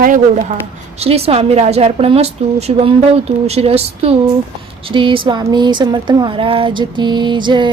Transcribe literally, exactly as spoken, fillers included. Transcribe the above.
गोडहा. श्री स्वामी राजार्पणमस्तु. शुभं भवतु. श्रीरस्तु. श्री स्वामी समर्थ महाराज की जय.